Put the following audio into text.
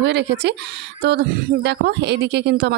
রেখেছি। তো দেখো এইদিকে কিন্তু আমার।